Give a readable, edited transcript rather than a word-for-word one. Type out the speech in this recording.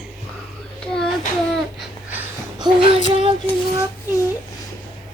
What happened? What happened?